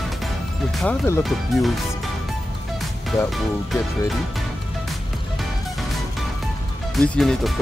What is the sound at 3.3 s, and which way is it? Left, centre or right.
Speech, centre.